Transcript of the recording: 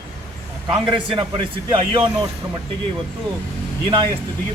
ಕಾಂಗ್ರೆಸ್ಸಿನ ಪರಿಸ್ಥಿತಿ ಅಯ್ಯೋ ಅನ್ನೋಷ್ಟರ ಮಟ್ಟಿಗೆ ಇವತ್ತು ಹೀನಾಯ ಸ್ಥಿತಿಗೆ.